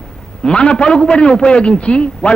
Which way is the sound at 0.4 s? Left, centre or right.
Left.